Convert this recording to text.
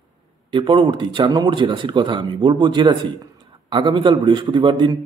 এর পরবর্তী 4 নম্বর যে রাশির কথা আমি বলবো, যে রাশি আগামীকাল বৃহস্পতিবার দিন।